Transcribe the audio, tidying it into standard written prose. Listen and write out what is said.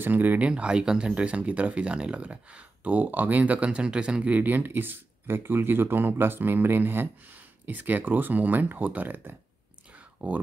Gradient high concentration की तरफ ही जाने लग रहा है। तो against the concentration gradient इस वैक्यूल की जो टोनोप्लास्ट मेम्ब्रेन है इसके अक्रॉस मूवमेंट होता रहता है। और